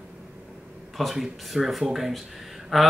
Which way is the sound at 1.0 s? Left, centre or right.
Centre.